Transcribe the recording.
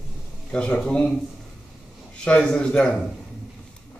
Ca și acum 60 de ani.